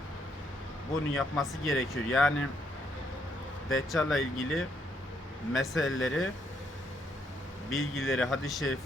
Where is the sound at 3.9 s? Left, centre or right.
Centre.